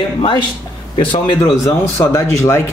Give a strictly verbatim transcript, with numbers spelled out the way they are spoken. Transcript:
Mas pessoal medrosão só dá dislike.